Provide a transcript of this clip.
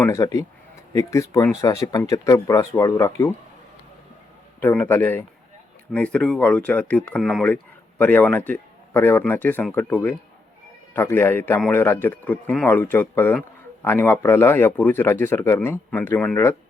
होण्यासाठी 31.675 ब्रास वाळू राखीव ठेवण्यात आले आहे. नैसर्गिक वाळूच्या अतिउत्खननामुळे पर्यावरणाचे संकट उभे ठाकले आहे. त्यामुळे राज्यात कृत्रिम वाळूच्या उत्पादन आणि वापराला यापूर्वीच राज्य सरकारने मंत्रिमंडळात.